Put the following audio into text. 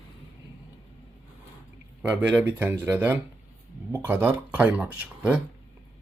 Ve böyle bir tencereden bu kadar kaymak çıktı.